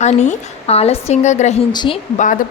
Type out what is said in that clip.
అని ఆలస్యంగా గ్రహించి బాధ.